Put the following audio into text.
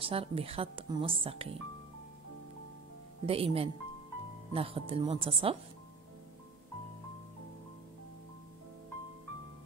بخط مستقيم. دائما ناخذ المنتصف.